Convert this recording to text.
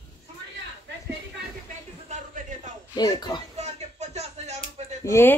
ये देखो, ये।